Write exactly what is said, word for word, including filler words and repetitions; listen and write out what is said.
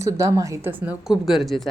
सुद्धा माहीत असणं खूप गरजेचं आहे.